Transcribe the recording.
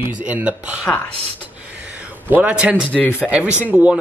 In the past, what I tend to do for every single one